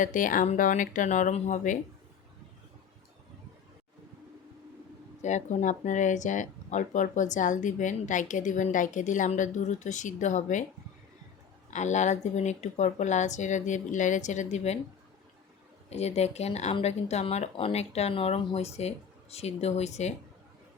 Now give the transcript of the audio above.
যাতে আমটা অনেকটা নরম হবে। তো এখন আপনারা এই যে অল্প অল্প জাল দিবেন, ডাইকে দিবেন। ডাইকে দিলে আমরা দ্রুত সিদ্ধ হবে। আর লাড়া দিবেন একটু পরপর, লাড়া চেড়া দিয়ে লাড়া চেড়া দিবেন। এই যে দেখেন আমরা কিন্তু আমার অনেকটা নরম হয়েছে, সিদ্ধ হয়েছে।